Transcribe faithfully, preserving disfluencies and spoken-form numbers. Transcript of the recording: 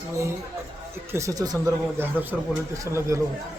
मी एक केसेसच्या संदर्भामध्ये हडपसर पोलीस स्टेशनला गेलो होतो.